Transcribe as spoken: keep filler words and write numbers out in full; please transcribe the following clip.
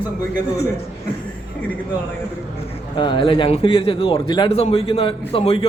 സംഭവിക്കാത്ത പോലെ ഇരിക്കുന്നതാണ് അതിനകത്തൊരു. ആ, അല്ല, ഞങ്ങൾ വിചാരിച്ചത് ഒറിജിനലായിട്ട് സംഭവിക്കുന്ന സംഭവിക്കും.